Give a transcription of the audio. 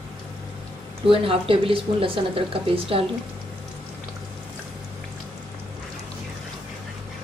2.5 table spoon लहसुन अदरक का पेस्ट डाल रही हूँ।